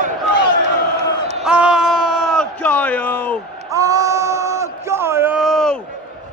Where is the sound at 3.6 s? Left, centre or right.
Centre.